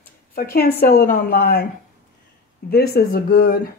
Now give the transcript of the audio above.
If I can't sell it online, this is a good